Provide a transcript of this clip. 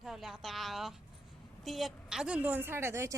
ठेवल्या. आता ती एक अजून दोन साड्या धुवायच्या.